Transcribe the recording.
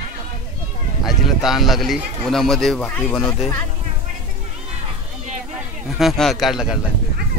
आजीला ताण लागली, उन्हामध्ये भाकरी बनवते. काढला काढला.